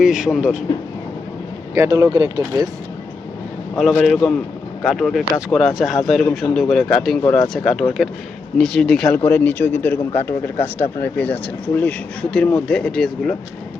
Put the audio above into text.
সুন্দর ক্যাটালগের একটা dress, all over এরকম কাটওয়ার্কের কাজ করা আছে, হাতা এরকম সুন্দর করে কাটিং করা আছে কাটওয়ার্কের। নিচে যদি খেয়াল করে নিচেও কিন্তু এরকম কাটওয়ার্কের কাজটা আপনারা পেয়ে যাচ্ছেন। ফুললি সুতির মধ্যে এই ড্রেসগুলো।